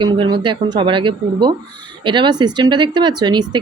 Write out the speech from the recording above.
মুখের মধ্যে এখন সবার আগে পুরবো। এটা আবার সিস্টেমটা দেখতে পাচ্ছ, নিচ থেকে।